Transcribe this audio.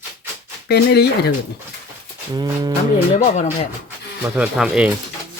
ເປັນอีหลีไอ้เถิด ทำเองเลยบ่พ่อน้องแพทย์? บ่าวเทิดทำเอง.